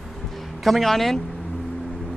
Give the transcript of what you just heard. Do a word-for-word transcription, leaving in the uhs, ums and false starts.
Coming on in,